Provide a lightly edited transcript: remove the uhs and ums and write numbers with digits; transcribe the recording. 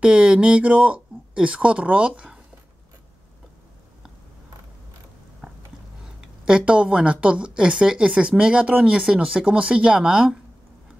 Este negro es Hot Rod. Esto, bueno, ese es Megatron y ese no sé cómo se llama.